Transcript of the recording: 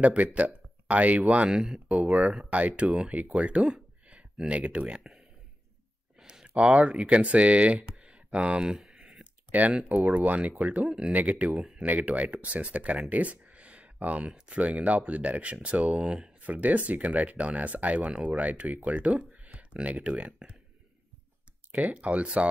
Up with I1 over I2 equal to negative n. Or you can say n over 1 equal to negative I2, since the current is flowing in the opposite direction. So for this you can write it down as I1 over I2 equal to negative n. Okay, I will